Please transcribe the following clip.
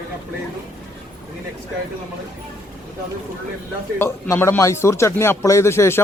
Apply ചെയ്തു. ഇനി next ആയിട്ട് നമ്മൾ അത് ഫുള്ള് എല്ലാ നമ്മുടെ മൈസൂർ ചട്നി അപ്ലൈ ചെയ്ത ശേഷം.